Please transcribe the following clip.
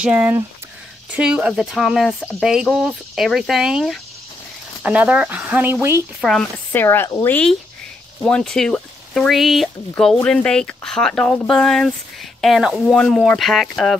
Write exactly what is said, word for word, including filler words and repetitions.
Two of the Thomas bagels, everything. Another honey wheat from Sara Lee. One, two, three Golden Bake hot dog buns, and one more pack of